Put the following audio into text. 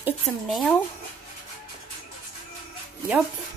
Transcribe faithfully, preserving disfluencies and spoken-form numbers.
It's a male? Yup.